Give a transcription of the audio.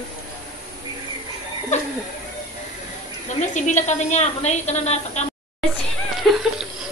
ᱫᱚᱢᱮ ᱥᱤᱵᱤᱞ ᱟᱠᱟᱫᱤᱧᱟ, ᱢᱚᱱᱮ ᱦᱩᱭᱩᱜ ᱠᱟᱱᱟ ᱚᱱᱟ ᱥᱟᱠᱟᱢ᱾